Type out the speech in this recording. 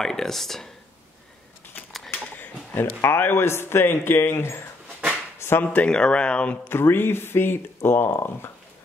Widest. And I was thinking something around 3 feet long.